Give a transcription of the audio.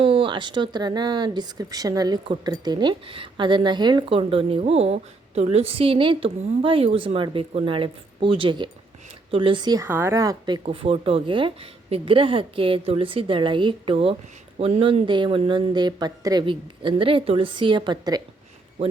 ಅಷ್ಟೋತ್ತರನ ಡಿಸ್ಕ್ರಿಪ್ಷನಲ್ಲಿ ಕೊಟ್ಟಿರ್ತೀನಿ, ಅದನ್ನು ಹೇಳಿಕೊಂಡು ನೀವು ತುಳಸಿನೇ ತುಂಬ ಯೂಸ್ ಮಾಡಬೇಕು ನಾಳೆ ಪೂಜೆಗೆ. ತುಳಸಿ ಹಾರ ಹಾಕಬೇಕು ಫೋಟೋಗೆ, ವಿಗ್ರಹಕ್ಕೆ ತುಳಸಿ ದಳ ಇಟ್ಟು ಒಂದೊಂದೇ ಒಂದೊಂದೇ ಪತ್ರೆ, ಅಂದರೆ ತುಳಸಿಯ ಪತ್ರೆ.